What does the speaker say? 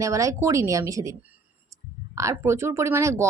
বেলায় করিনি আমি সেদিন। আর প্রচুর পরিমাণে।